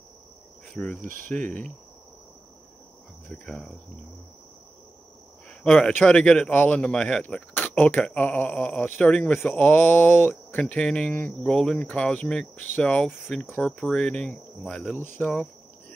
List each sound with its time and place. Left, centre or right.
0.7 s speech: centre
3.3 s speech: centre
5.5 s speech: centre
6.5 s speech: left
6.8 s speech: centre
15.0 s speech: left